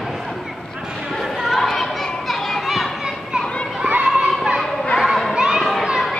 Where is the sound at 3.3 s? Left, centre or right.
Centre.